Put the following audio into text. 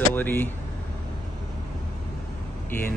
Facility in